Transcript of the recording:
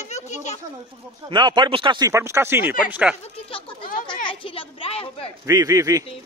Não, pode buscar sim, pode buscar sim, pode buscar. Você viu o que aconteceu com a cartilha do Brian? Vi.